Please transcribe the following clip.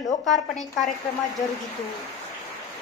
ಲೋಕಾರ್ಪಣೆ ಕಾರ್ಯಕ್ರಮ ಜರುಗಿತು.